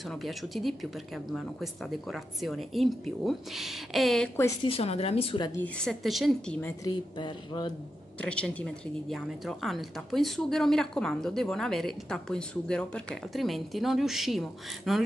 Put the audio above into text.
Sono piaciuti di più perché avevano questa decorazione in più e questi sono della misura di 7 cm per 3 cm di diametro, hanno il tappo in sughero. Mi raccomando, devono avere il tappo in sughero perché altrimenti non riusciremo.